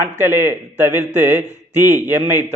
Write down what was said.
நாட்களே தவிர்த்து தீ எம்மை.